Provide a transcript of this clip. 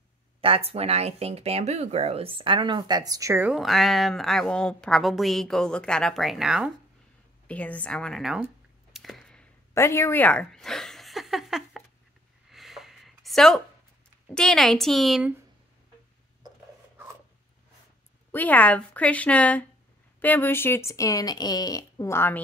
That's when I think bamboo grows. I don't know if that's true. I will probably go look that up right now because I want to know. But here we are. So, day 19, we have Krishna bamboo shoots in a Lamy.